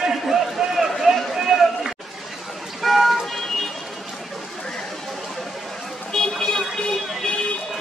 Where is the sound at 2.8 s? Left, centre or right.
Centre.